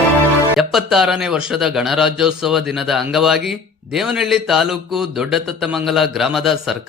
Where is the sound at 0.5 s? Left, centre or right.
Centre.